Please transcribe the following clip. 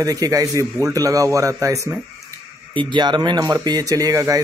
देखिए गाइस ये बोल्ट लगा हुआ रहता है इसमें। 11वें नंबर पे ये चलिएगा गाइस।